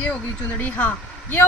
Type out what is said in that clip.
ये होगी चुंदड़ी, हाँ ये।